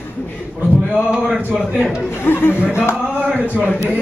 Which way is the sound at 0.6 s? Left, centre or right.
Centre.